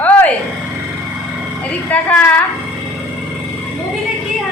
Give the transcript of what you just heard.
ওই এদিক তাকা। মোবিলে কি?